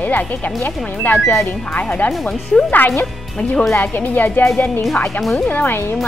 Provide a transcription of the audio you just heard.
Là cái cảm giác khi mà chúng ta chơi điện thoại hồi đó nó vẫn sướng tay nhất. Mặc dù là cái bây giờ chơi trên điện thoại cảm ứng như thế này nhưng mà.